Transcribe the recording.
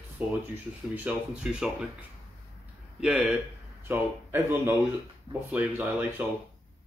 4 juices for myself and 2 Sotniks. Yeah, so everyone knows what flavours I like, so.